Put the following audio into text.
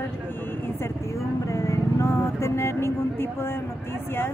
Y incertidumbre de no tener ningún tipo de noticias.